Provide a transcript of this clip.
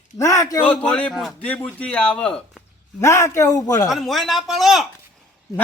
તો ના કેવું પડે. થોડી બુદ્ધિ બુદ્ધિ આવે. ના કેવું પડે. અને મોય ના પડો.